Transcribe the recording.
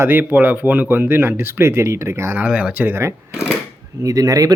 அதே போல் ஃபோனுக்கு வந்து நான் டிஸ்பிளே தேடிட்டு இருக்கேன், அதனால தான் வச்சுருக்கிறேன். இது நிறைய பேர்.